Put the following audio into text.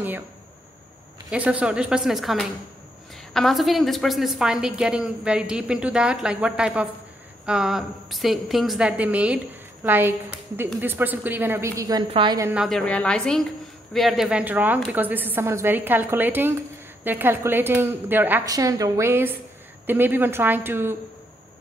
You. Ace of Swords, this person is coming. I'm also feeling this person is finally getting very deep into that, like what type of things that they made. Like this person could even have big ego and pride, and now they're realizing where they went wrong, because this is someone who's very calculating. They're calculating their action, their ways. They may be even trying to